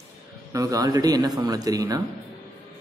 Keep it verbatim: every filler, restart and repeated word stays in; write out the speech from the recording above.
நமக்கு ஆல்ரெடி என்ன ஃபார்முலா தெரியும்னா.